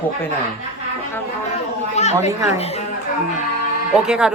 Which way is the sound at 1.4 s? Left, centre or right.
Left.